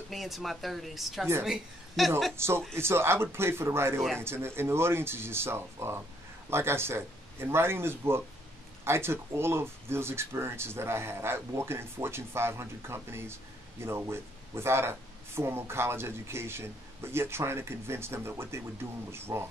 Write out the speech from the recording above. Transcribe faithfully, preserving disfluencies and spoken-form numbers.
Me into my thirties, trust Yeah. me. You know, so so I would play for the right audience, and the, and the audience is yourself. Uh, like I said, in writing this book, I took all of those experiences that I had. I working in Fortune five hundred companies, you know, with without a formal college education, but yet trying to convince them that what they were doing was wrong.